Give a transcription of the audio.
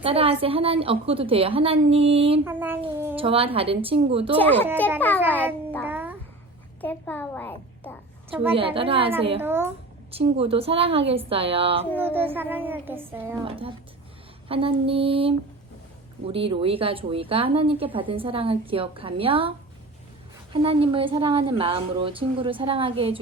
따라하세요. 하나님, 그것도 돼요. 하나님, 하나님. 저와 다른 친구도 하트 파워했다. 하트 파워했다. 조이야, 따라하세요. 친구도 사랑하겠어요. 친구도 사랑하겠어요. 엄마도 하트. 하나님, 우리 로이가 조이가 하나님께 받은 사랑을 기억하며 하나님을 사랑하는 마음으로 친구를 사랑하게 해주세요.